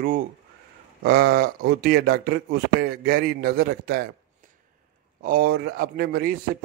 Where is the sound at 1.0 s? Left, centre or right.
Right.